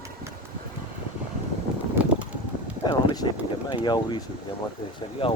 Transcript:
Ben onu çekmeyeceğim. Ben yavruyu çekeceğim arkadaşlar. Yavru.